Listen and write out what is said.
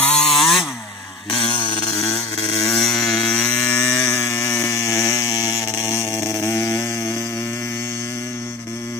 (no speech)